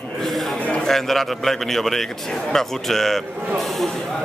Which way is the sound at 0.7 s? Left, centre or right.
Centre.